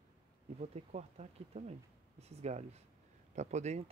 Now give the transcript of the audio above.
E vou ter que cortar aqui também, esses galhos, pra poder entrar.